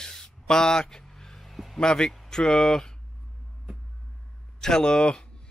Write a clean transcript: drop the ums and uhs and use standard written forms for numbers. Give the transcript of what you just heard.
Spark, Mavic Pro, Tello.